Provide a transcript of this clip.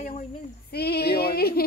Sí.